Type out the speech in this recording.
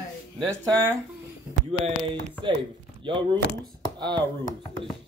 Next time, you ain't safe. Your rules, our rules.